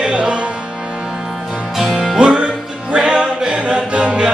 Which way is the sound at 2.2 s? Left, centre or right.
Right.